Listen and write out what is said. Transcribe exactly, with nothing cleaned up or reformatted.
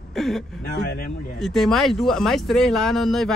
Não, ela é mulher. E tem mais duas, mais três lá, nós vai.